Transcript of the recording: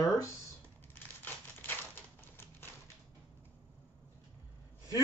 Nurse.